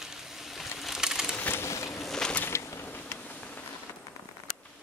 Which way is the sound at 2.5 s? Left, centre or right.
Left.